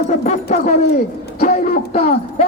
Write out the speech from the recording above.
ভিক্ষা করে, সেই লোকটা।